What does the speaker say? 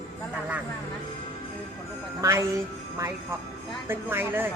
ด้านล่าง นะคือขนลุกมาตลอด ใหม่ใหม่ของตึกใหม่เลย